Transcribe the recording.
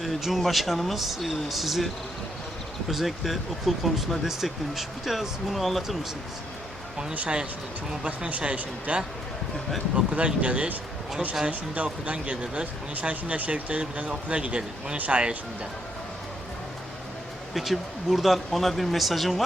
Cumhurbaşkanımız sizi özellikle okul konusunda desteklemiş. Biraz bunu anlatır mısınız? Onun sayesinde, Cumhurbaşkanı sayesinde okula gideriz. Onun Çok güzel. sayesinde okuldan geliriz. Onun sayesinde şehitleri bilen okula gideriz. Onun sayesinde. Peki buradan ona bir mesajın var.